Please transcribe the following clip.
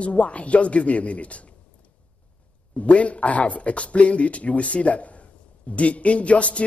Why? Just give me a minute. When I have explained it, you will see that the injustice.